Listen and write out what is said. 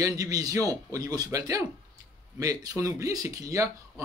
Il y a une division au niveau subalterne, mais ce qu'on oublie, c'est qu'il y a